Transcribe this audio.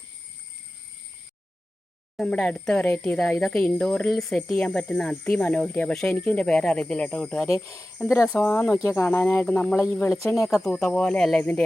നമ്മുടെ അടുത്ത വെറൈറ്റി ഇതാ. ഇതൊക്കെ ഇൻഡോറിൽ സെറ്റ് ചെയ്യാൻ പറ്റുന്ന അതിമനോഹരിയാണ്. പക്ഷേ എനിക്കിതിന്റെ പേരറിയത്തില്ല കേട്ടോ കൂട്ടുകാരെ. എന്ത് രസമാണെന്ന് നോക്കിയാൽ കാണാനായിട്ട്. നമ്മൾ ഈ വെളിച്ചെണ്ണയൊക്കെ തൂത്ത പോലെയല്ല ഇതിന്റെ.